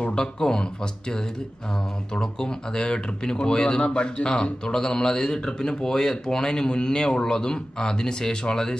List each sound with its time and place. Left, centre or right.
0.1 s speech: left
2.1 s speech: left